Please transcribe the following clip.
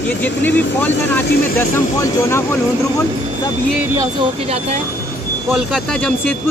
ये जितने भी फॉल्स हैं रांची में, दसम फॉल, जोना फॉल, हुंडरू फॉल, सब ये एरिया से होके जाता है। कोलकाता जमशेदपुर।